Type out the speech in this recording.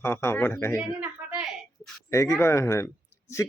খাওঁ খাওঁ কৈ থাকে। এই কি কয়।